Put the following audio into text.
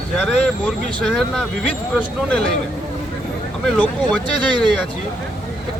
જ્યારે મોરબી શહેરના વિવિધ પ્રશ્નોને લઈને અમે લોકો વચ્ચે જઈ રહ્યા છીએ. એક